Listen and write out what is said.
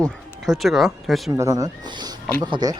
결제가 되었습니다. 저는 완벽하게.